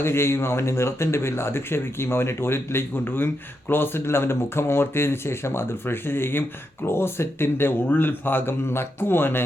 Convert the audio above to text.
ചെയ്യുകയും അവനെ നിറത്തിന്റെ പേരിൽ അധിക്ഷേപിക്കുകയും അവനെ ടോയ്ലറ്റിലേക്ക് കൊണ്ടുപോവുകയും ക്ലോസറ്റിൽ അവന്റെ മുഖമമർത്തിയതിന് ശേഷം അത് ഫ്രഷ് ചെയ്യുകയും ക്ലോസറ്റിന്റെ ഉള്ളിൽ ഭാഗം നക്കുവാനായി.